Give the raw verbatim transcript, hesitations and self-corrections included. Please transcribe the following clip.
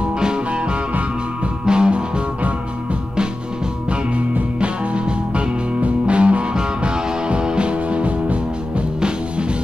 (no speech)